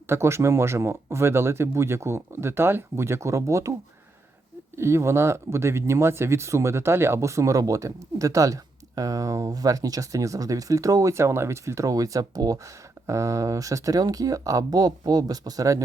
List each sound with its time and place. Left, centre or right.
0.1 s speech: right
4.8 s speech: right